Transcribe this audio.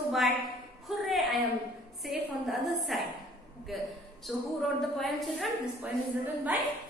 Wide. Hooray, I am safe on the other side. Okay. So who wrote the poem, children? This poem is written by